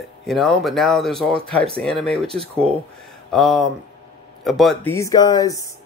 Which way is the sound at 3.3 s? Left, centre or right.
Centre.